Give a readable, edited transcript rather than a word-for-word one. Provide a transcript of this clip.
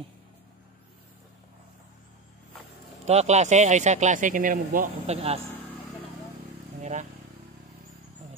Ito klase, ay sa klase kinira mugbo ang tag-as. Kinira.